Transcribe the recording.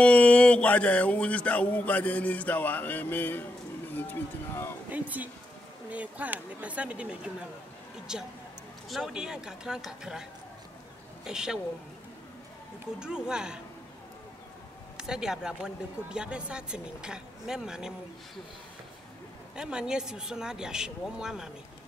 Wo kwagyɛ wo sister, wo kwagyɛ ne sister wa me ntumi ntena hɔ. Nti meekɔ a, mepɛ sɛ mede m'adwuma no gya wo na wode yɛ nkakra nkakra ɛhwɛ wɔn mo. Mekɔduru hɔ a, sɛdeɛ abrabɔ no bɛkɔ bia bɛsa ate me nka, mɛma ne mo mɛma ne asiw so no ade ahwɛ wɔn mo ama me.